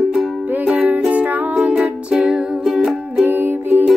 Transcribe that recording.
Bigger and stronger too. Maybe.